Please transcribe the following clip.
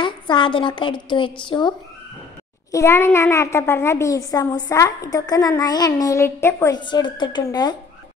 സാധനമൊക്കെ എടുത്തു വെച്ചു. ഇതാണ് ഞാൻ നേരത്തെ പറഞ്ഞ ബീഫ് സമൂസ. ഇതൊക്കെ നന്നായി എണ്ണയിലിട്ട് പൊരിച്ചെടുത്തിട്ടുണ്ട്.